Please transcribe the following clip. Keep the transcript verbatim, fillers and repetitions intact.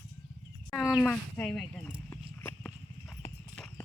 అమ్మమ్మ. టైం అవుతుంది.